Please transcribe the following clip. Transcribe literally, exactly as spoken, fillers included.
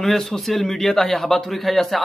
মানুহে ছচিয়েল মিডিয়াত আহি হাবাথুৰি খাই আছে।